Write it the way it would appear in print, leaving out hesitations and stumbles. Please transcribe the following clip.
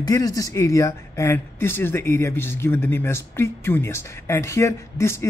There is this area, and this is the area which is given the name as precuneus, and here this